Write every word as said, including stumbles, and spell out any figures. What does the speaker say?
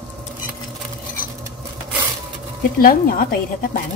Chích lớn nhỏ tùy theo các bạn.